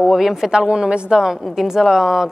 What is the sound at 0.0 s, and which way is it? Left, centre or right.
A woman's voice, centre.